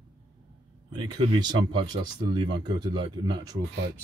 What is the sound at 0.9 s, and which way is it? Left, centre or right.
Speech, centre.